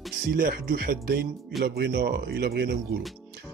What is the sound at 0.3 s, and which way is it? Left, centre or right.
Speech, right.